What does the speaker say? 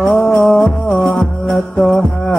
Ala Toha.